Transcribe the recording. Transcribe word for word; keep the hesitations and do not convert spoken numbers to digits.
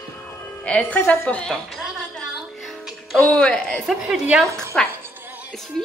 Très important. و سامحوا لي نقطع شوية.